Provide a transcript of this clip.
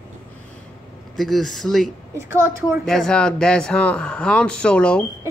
To go sleep. It's called torture. That's Han Solo.